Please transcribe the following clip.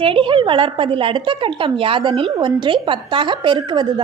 செடிகள் வளர்ப்பதில் அடுத்த கட்டம் யாதெனில் ஒன்றை 10ஆக பெருக்குவதுதான்.